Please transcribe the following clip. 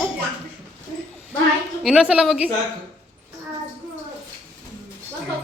ಇನ್ನೊಂದ್ಸಲ ಮುಗಿ. ಸಾಕು.